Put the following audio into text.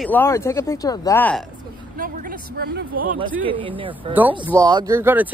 Laura, take a picture of that. No, we're gonna vlog too. Let's get in there first. Don't vlog. You're gonna